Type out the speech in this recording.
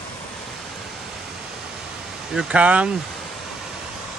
You can.